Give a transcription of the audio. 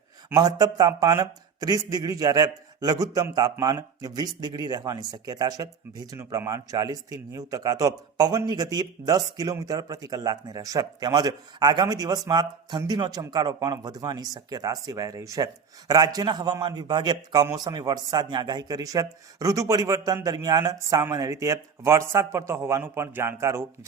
મહત્તમ તાપમાન 30 ડિગ્રી જ્યારે લઘુત્તમ તાપમાન 20 ડિગ્રી રહેવાની શક્યતા છે. ભેજનું પ્રમાણ 40થી 90%, તો પવનની ગતિ 10 કિલોમીટર પ્રતિ કલાકની રહેશે. તેમજ આગામી દિવસમાં ઠંડીનો ચમકારો પણ વધવાની શક્યતા સેવાઈ રહી છે. રાજ્યના હવામાન વિભાગે કમોસમી વરસાદની આગાહી કરી છે. ઋતુ પરિવર્તન દરમિયાન સામાન્ય રીતે વરસાદ પડતો હોવાનું પણ જાણકારો.